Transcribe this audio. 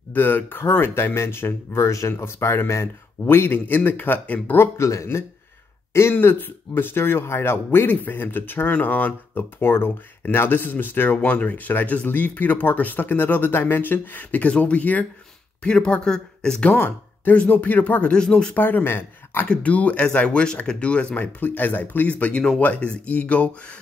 The current dimension version of Spider-Man waiting in the cut in Brooklyn, in the Mysterio hideout, waiting for him to turn on the portal. And now this is Mysterio wondering, should I just leave Peter Parker stuck in that other dimension? Because over here, Peter Parker is gone. There's no Peter Parker. There's no Spider-Man. I could do as I wish. I could do as I please. But you know what? His ego.